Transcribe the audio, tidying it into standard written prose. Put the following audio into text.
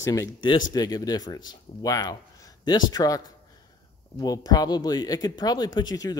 It's gonna make this big of a difference. Wow. This truck will probably, it could probably put you through the